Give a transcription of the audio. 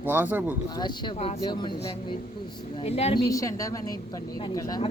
பாச புதுசு. பாஷை ஜெர்மன் லாங்குவேஜ் புதுசு தான். எல்லாரும் இங்கிலீஷ் மேனேஜ் பண்ணியிருக்கலாம்.